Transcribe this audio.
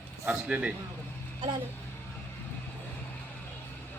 असलेले.